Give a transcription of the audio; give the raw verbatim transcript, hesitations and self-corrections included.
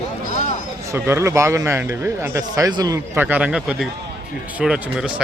So గొర్రెలు బాగున్నాయండి ఇవి. అంటే సైజుల ప్రకారంగా కొద్దిగా చూడొచ్చు మీరు.